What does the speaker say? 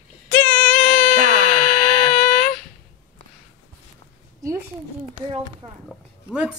You should do girlfriend. Let's